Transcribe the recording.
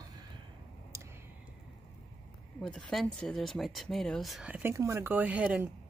Where the fence is, there's my tomatoes. I think I'm gonna go ahead and